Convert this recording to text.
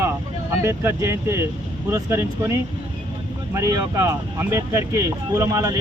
అంబేద్కర్ జయంతి పురస్కరించుకొని మరి యొక్క అంబేద్కర్కి పూలమాలలు.